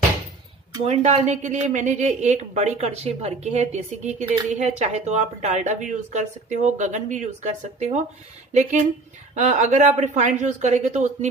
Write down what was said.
मोयन डालने के लिए मैंने ये एक बड़ी कड़छी भर के है देसी घी की ले ली है। चाहे तो आप डालडा भी यूज़ कर सकते हो, गगन भी यूज़ कर सकते हो, लेकिन अगर आप रिफाइंड यूज़ करेंगे तो उतनी